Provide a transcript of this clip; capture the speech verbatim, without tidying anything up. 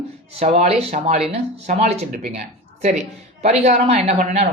சவாலி சமாளின்னு சமாளிச்சுட்டு இருப்பீங்க. சரி, பரிகாரமாக என்ன பண்ணுன்னா?